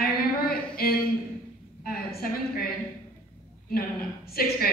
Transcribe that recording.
I remember in seventh grade, no, sixth grade.